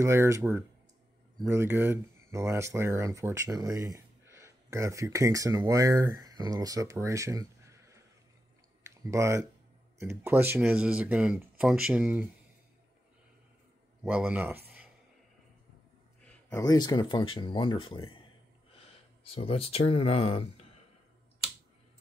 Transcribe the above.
Layers were really good. The last layer, unfortunately, got a few kinks in the wire and a little separation. But the question is, is it going to function well enough? I believe it's going to function wonderfully. So let's turn it on.